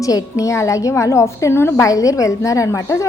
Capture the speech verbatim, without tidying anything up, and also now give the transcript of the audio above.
చట్నీ. అలాగే వాళ్ళు ఆఫ్టర్నూన్ బయలుదేరి వెళ్తున్నారు అనమాట. సో.